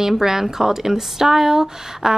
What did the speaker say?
Brand called In The Style.